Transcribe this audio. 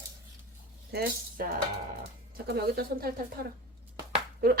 됐어. 잠깐만, 여기다 손 탈탈 털어.